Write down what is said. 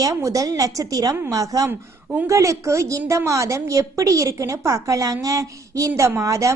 முதல் நட்சத்திரம் மகம். உங்களுக்கு இந்த மாதம் எப்படி இருக்குன்னு பார்க்கலாங்க. இந்த மாதம்.